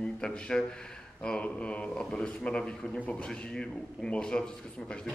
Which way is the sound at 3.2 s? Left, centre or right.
Centre.